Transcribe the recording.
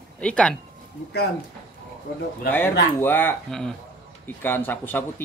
Ikan? Bukan. Kodok. Air 2. Ikan sapu-sapu.